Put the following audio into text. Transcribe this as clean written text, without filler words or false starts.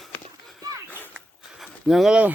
ഞങ്ങൾ.